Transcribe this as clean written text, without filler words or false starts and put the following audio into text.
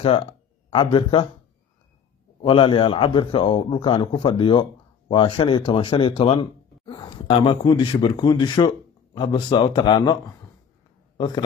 Cabirka, walaalayaal, cabirka oo dhulkaani ku fadhiyo waa 15 15 ama kuundisho barkuundisho, hadba sidaa u taqaano dadka.